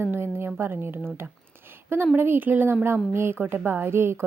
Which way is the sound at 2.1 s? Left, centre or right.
Right.